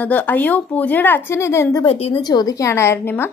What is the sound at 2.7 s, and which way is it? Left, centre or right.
Speech, left.